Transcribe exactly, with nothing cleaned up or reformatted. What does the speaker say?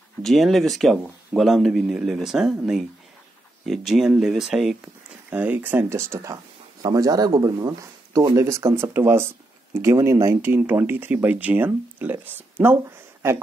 G N Lewis क्या वो Ghulam Nabi Levi's है? नहीं, ये जी एन लेविस है, एक एक साइंटिस्ट था। समझ आ रहा है गोबर में? तो Lewis concept was given in nineteen twenty-three by J N Lewis. Now.